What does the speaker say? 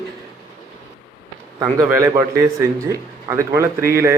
தங்க வேலைப்பாட்டிலேயே செஞ்சு அதுக்கு மேலே 3 லேயர்.